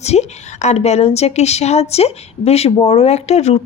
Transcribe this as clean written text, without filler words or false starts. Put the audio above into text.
আর বেলন চাকির সাহায্যে বেশ বড় একটা রুটি।